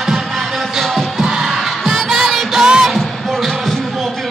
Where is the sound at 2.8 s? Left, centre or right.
Centre.